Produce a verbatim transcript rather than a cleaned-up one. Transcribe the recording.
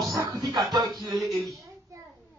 Sacrificateur qui est Élie.